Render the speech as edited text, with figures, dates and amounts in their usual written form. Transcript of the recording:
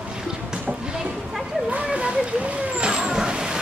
You guys can touch it more, Baba.